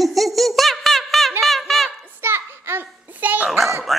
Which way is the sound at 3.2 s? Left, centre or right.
Right.